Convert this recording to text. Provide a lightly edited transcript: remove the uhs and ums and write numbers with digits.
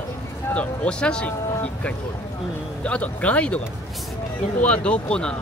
あとはお写真一回撮る。で、あとはガイドが、ここはどこなの。